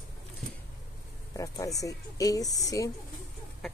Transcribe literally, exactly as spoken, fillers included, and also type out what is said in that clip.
Pra fazer esse.